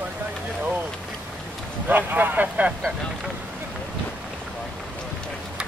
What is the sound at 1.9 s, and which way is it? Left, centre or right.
Speech, right.